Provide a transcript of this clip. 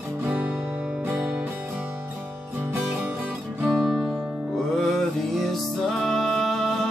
Worthy is the